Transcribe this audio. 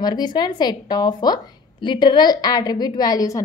వరకు తీసుకున్నాను set of literal attribute values.